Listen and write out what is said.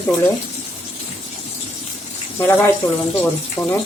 தூள், மிளகாய்த்தூள் வந்து 1 ஸ்பூனு.